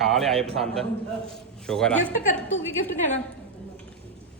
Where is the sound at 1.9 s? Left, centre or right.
Left.